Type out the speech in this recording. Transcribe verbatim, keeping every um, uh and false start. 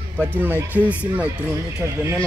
But in my case, in my dream, it was the man.